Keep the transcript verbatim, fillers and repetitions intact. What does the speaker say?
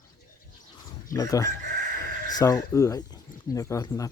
แล้วก็ เสาเอื้อยแล้วก็หลัก